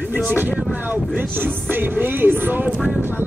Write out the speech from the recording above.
Get your camera out, bitch, you see me. It's all real. I